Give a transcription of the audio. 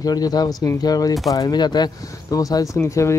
जो था वो स्क्रीनशॉट वाली फाइल में जाता है, तो वो सारी स्क्रीनशॉट वाली।